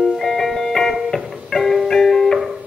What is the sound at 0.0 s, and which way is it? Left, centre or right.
Music, centre.